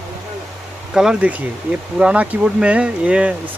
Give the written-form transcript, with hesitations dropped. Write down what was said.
Colour देखिए, ये पुराना कीबोर्ड में ये।